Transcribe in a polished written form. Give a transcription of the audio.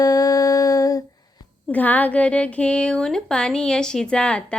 घागर घेऊन पाणी अशी जाता.